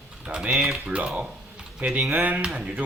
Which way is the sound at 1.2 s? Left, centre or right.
Centre.